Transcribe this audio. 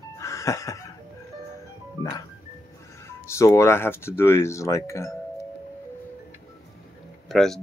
Nah. So what I have to do is like press.